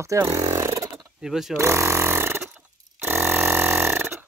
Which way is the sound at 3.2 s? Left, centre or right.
Right.